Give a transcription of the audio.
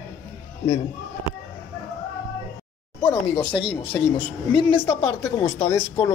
Miren. Bueno amigos, seguimos. Miren esta parte como está descolorada.